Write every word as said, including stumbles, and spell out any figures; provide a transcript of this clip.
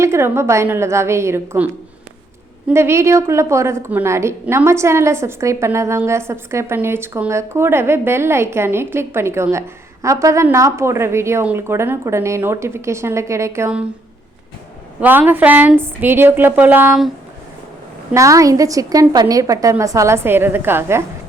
உங்களுக்கு ரொம்ப பயனுள்ளதாகவே இருக்கும். இந்த வீடியோக்குள்ளே போகிறதுக்கு முன்னாடி நம்ம சேனலை சப்ஸ்கிரைப் பண்ணாதவங்க சப்ஸ்கிரைப் பண்ணி வச்சுக்கோங்க. கூடவே பெல் ஐக்கானையும் கிளிக் பண்ணிக்கோங்க. அப்போ தான் நான் போடுற வீடியோ உங்களுக்கு உடனுக்குடனே நோட்டிஃபிகேஷனில் கிடைக்கும். வாங்க ஃப்ரெண்ட்ஸ், வீடியோக்குள்ளே போகலாம். நான் இந்த சிக்கன் பன்னீர் பட்டர் மசாலா செய்கிறதுக்காக